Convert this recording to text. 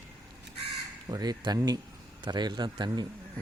ஒரே தண்ணி, தரையெல்லாம் தண்ணி.